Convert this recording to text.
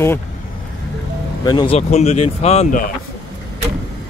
Wenn unser Kunde den fahren darf.